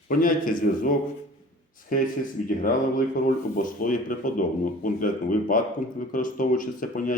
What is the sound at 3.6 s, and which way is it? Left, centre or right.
Speech, left.